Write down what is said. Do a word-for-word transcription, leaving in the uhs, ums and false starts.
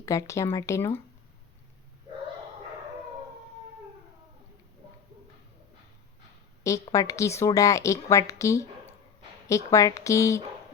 ગાંઠિયા માટેનો. એક વાટકી સોડા, એક વાટકી એક વાટકી.